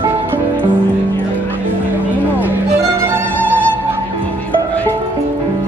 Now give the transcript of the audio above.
No.